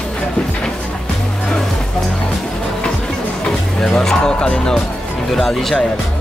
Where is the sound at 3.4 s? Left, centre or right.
Centre.